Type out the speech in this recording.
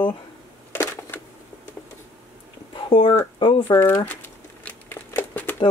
Pour over the